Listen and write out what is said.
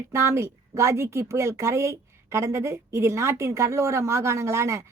வியட்நாமில் காஜிகி புயல் கரையை கடந்தது. இதில் நாட்டின் கடலோர மாகாணங்களான